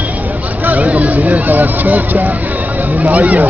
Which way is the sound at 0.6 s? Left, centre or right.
Right.